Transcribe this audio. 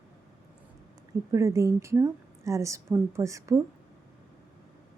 ఇప్పుడు దీంట్లో అర స్పూన్ పసుపు.